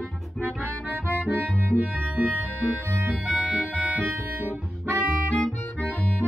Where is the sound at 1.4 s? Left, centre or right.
Left.